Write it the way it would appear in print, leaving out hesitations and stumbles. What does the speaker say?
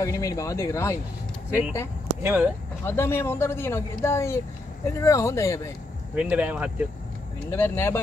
වගේ නෙමෙයි බං, අද ඒක රහයි. සෙට් ඈ. එහෙමද? අද මෙහෙම හොඳට තියෙනවා. එදා මේ එදා වඩා හොඳයි හැබැයි. වෙන්න බෑ මහත්තයෝ. වෙන්න බැරි නෑ බං.